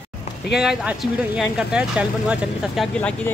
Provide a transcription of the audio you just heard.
ठीक है गाइस, आज की वीडियो यहीं एंड करते हैं। चैनल पर चैनल सब्सक्राइब कीजिए, लाइक कीजिए।